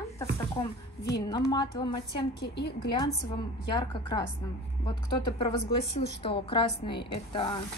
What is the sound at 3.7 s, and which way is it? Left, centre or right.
Speech, centre.